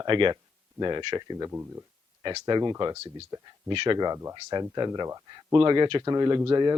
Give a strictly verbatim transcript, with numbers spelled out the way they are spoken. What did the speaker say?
Eger e, şehrinde bulunuyor. Esztergom Kalesi bizde. Visegrad var, Szentendre var. Bunlar gerçekten öyle güzel yerler.